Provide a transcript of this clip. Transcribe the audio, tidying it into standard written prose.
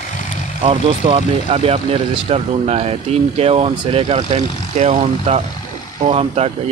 और दोस्तों आपने अभी अपने रजिस्टर ढूंढना है 3 के ओम से लेकर 10 के ओम तक।